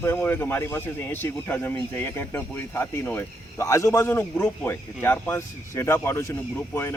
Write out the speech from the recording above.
તો એમ હોય કે મારી પાસે 80 ગુઠ્ઠા જમીન છે, 1 હેક્ટર પૂરી થતી ન હોય, તો આજુબાજુનું ગ્રુપ હોય કે 4-5 શેઢા પાડોશીનું ગ્રુપ હોય.